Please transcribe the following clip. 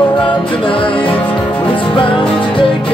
Around tonight, well, it's bound to take.